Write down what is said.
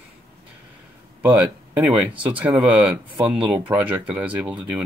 But anyway, so it's kind of a fun little project that I was able to do.